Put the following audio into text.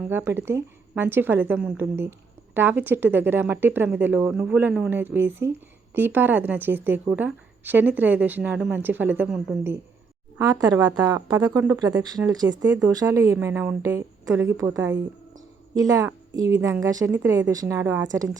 పెడితే మంచి ఫలితం ఉంటుంది. రావి చెట్టు దగ్గర మట్టి ప్రమిదలో నువ్వుల నూనె వేసి దీపారాధన చేస్తే కూడా శని త్రయోదశి నాడు మంచి ఫలితం ఉంటుంది. ఆ తర్వాత 11 ప్రదక్షిణలు చేస్తే దోషాలు ఏమైనా ఉంటే తొలగిపోతాయి. ఇలా ఈ విధంగా శని త్రయోదశి నాడు ఆచరించిన.